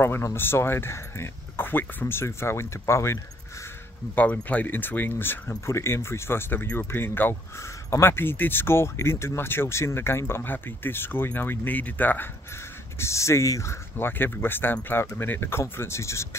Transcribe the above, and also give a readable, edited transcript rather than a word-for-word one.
Throwing on the side, quick from Coufal into Bowen. And Bowen played it into Ings and put it in for his first ever European goal. I'm happy he did score. He didn't do much else in the game, but I'm happy he did score. You know, he needed that. You can see, like every West Ham player at the minute, the confidence is just